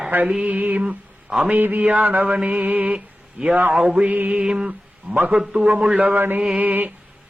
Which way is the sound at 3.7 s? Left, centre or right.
Centre.